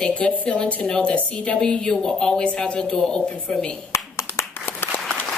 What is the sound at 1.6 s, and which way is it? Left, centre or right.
Speech, centre.